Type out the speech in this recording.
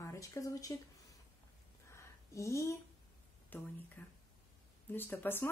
Арочка звучит. И тоника. Ну что, посмотрим.